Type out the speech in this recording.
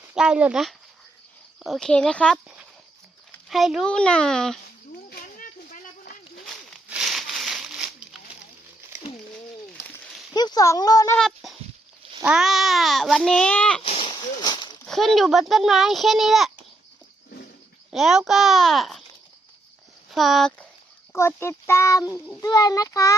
ใหญ่เลยนะ โอเคนะครับ ให้รู้นะ 12 โลนะครับ วันนี้ ขึ้นอยู่บนต้นไม้แค่นี้แหละ แล้วก็ ฝากกดติดตามด้วยนะคะ